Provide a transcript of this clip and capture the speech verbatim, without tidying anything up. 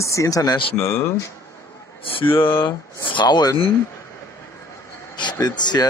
Amnesty International für Frauen speziell.